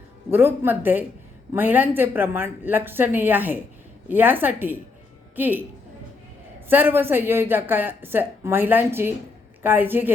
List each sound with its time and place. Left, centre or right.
0.3 s speech: centre
6.7 s speech: centre